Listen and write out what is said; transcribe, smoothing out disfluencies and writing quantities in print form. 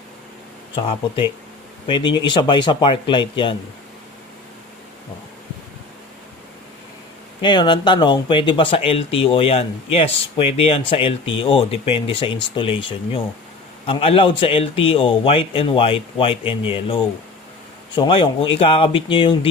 Tsaka puti. Pwede nyo isabay sa park light yan. Oh. Ngayon, ang tanong, pwede ba sa LTO yan? Yes, pwede yan sa LTO. Depende sa installation nyo. Ang allowed sa LTO, white and white, white and yellow. So ngayon, kung ikakabit nyo yung